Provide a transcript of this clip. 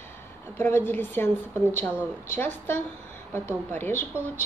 Проводили сеансы поначалу часто, потом пореже получалось.